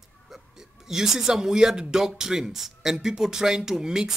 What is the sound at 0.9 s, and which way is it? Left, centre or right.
Speech, centre.